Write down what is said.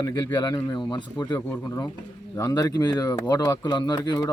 గెలిపించాలని మేము మనస్ఫూర్తిగా కోరుకుంటున్నాం. అందరికీ మీరు ఓటు హక్కులు అందరికీ కూడా.